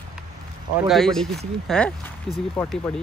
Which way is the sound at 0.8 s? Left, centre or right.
Centre.